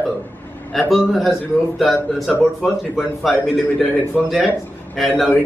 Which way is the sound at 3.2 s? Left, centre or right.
Centre.